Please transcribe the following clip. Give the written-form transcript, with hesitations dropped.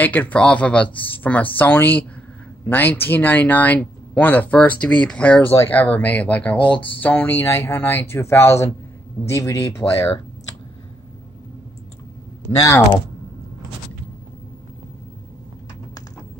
Taken off of from a Sony 1999, one of the first DVD players like ever made, like an old Sony 909 2000 DVD player. Now,